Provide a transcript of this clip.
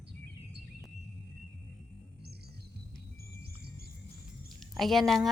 Ayan na nga.